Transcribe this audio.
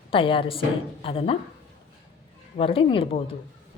ತಯಾರಿಸಿ ಅದನ್ನು ವರದಿ ನೀಡ್ಬೋದು.